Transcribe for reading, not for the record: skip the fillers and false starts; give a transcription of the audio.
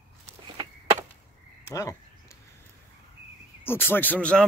Wow. Looks like some zombie.